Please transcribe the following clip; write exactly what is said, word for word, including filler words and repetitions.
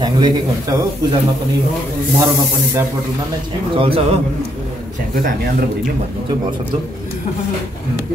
छ्याङ लेखेको हुन्छ हो, पूजामा पनि मरमा पनि ब्याट बोतलमा नै छ्याङ चल्छ हो। छ्याङको त हामी आन्ध्रभुँडी नै भनिदिन्छौँ भरसक्दो।